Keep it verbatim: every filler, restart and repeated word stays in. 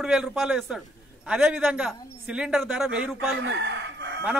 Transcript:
వేల రూపాయలు వేస్తాడు. అదేవిధంగా సిలిండర్ ధర వెయ్యి రూపాయలు ఉన్నది. మన.